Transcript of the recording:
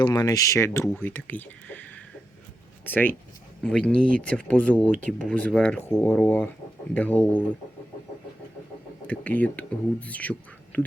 У мене ще другий такий. Цей видніється в позолоті, був зверху орла, де голови. Такий от гудзичок. Тут.